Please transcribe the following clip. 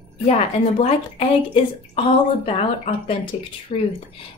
Yeah, and the black egg is all about authentic truth.